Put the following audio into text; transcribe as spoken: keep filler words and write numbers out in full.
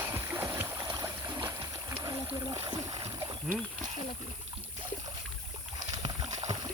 তেলাপিয়ার বাচ্চা। হুম। তেলাপিয়া।